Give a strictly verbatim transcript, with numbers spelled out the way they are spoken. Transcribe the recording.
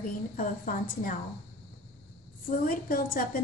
Of a fontanelle. Fluid builds up in